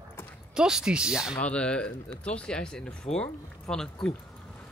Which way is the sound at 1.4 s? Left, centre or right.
Centre.